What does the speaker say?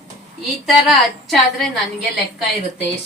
ಈ ತರ ಅಚ್ಚಾದ್ರೆ ನನಗೆ ಲೆಕ್ಕ ಇರುತ್ತೆ.